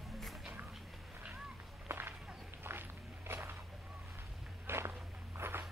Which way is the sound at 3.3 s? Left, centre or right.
Right.